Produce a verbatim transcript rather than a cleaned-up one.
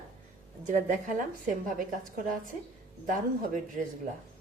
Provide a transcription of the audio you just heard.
যেটা দেখালাম সেমভাবে কাজ করা আছে। দারুণ হবে ড্রেসগুলা।